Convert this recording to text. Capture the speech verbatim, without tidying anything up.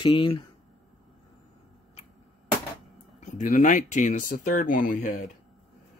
We'll do the nineteen. This is the third one we had.